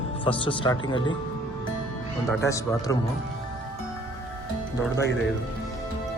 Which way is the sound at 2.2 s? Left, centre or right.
Centre.